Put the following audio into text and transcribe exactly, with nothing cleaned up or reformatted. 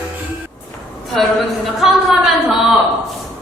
자, 여러분, 제가 카운트 하면서.